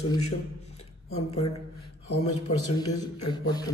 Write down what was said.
Solution 1 point, how much percentage at what.